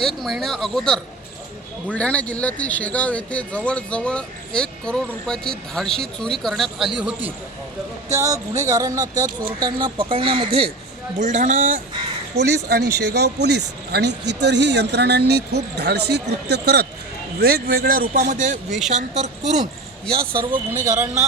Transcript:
एक महिन्या अगोदर बुलढाणा जिल्ह्यातील शेगाव येथे जवळजवळ 1 करोड रुपयाची धाडशी चोरी करण्यात आली होती. त्या गुन्हेगारांना, त्या चोरट्यांना पकडण्यामध्ये बुलढाणा पोलीस आणि शेगाव पोलीस आणि इतरही यंत्रणांनी खूप धाडसी कृत्य करत वेगवेगळ्या रूपामध्ये वेषांतर करून या सर्व गुन्हेगारांना.